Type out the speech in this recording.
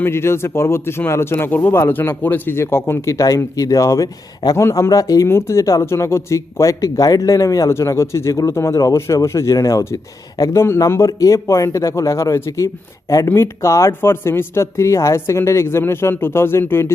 আমি ডিটেলসে পরবর্তী সময় আলোচনা করব বা আলোচনা করেছি যে কখন কি টাইম কি দেওয়া হবে। এখন আমরা এই মুহূর্তে যেটা আলোচনা করছি, কয়েকটি গাইডলাইন আমি আলোচনা করছি যেগুলো তোমাদের অবশ্যই অবশ্যই জেনে নেওয়া উচিত। একদম নাম্বার এ পয়েন্টে দেখো লেখা রয়েছে কি, admit card for semester 3 higher secondary examination 2020।